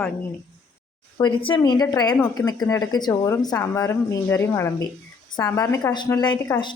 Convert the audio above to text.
വാങ്ങിനി. പൊരിച്ച മീനിന്റെ ട്രേ നോക്കി നിൽക്കുന്നിടക്ക് ചോറും സാമ്പാറും മീൻകറിയും വിളമ്പി. സാമ്പാറിന് കഷ്ണമില്ലായിട്ട്.